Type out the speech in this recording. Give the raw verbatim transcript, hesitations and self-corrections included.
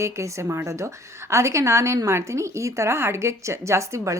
ಕೇಸೆ ಮಾಡೋದು. ಅದಕ್ಕೆ ನಾನೇನು ಮಾಡ್ತೀನಿ, ಈ ಥರ ಅಡುಗೆಗೆ ಚ ಜಾಸ್ತಿ ಬಳಸ.